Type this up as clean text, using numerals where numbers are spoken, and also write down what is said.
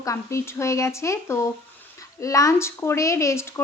Complete হয়ে গেছে। তো লাঞ্চ করে রেস্ট।